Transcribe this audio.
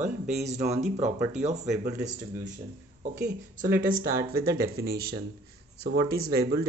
Based on the property of Weibull distribution. Okay, so let us start with the definition. So what is Weibull